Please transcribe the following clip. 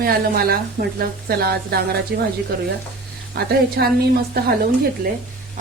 मिळालं मला, म्हटलं चला आज डांगराची भाजी करूया. आता हे छान मी मस्त हलवून घेतले.